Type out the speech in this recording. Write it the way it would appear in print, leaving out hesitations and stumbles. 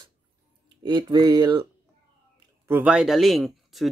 It will provide a link to